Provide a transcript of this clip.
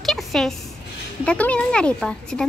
¿Qué haces? Está comiendo una arepa. Se está